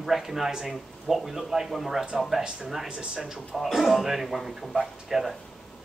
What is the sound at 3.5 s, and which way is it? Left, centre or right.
Speech, centre.